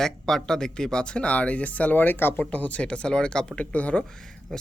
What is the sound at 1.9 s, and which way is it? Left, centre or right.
Speech, left.